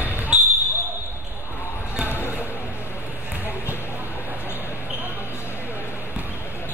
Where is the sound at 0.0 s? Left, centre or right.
Right.